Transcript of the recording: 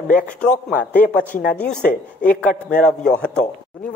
બેકસ્ટ્રોકમાં તે પછીના દિવસે એ કટ મેળવ્યો હતો.